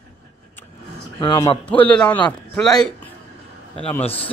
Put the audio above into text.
And I'm going to put it on a plate. And I'm going to